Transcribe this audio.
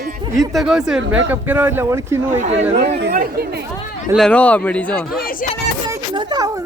ઈ તો કહું છું, મેકઅપ કર્યો એટલે ઓળખી ન હોય કે એટલે રોવા મળી જો.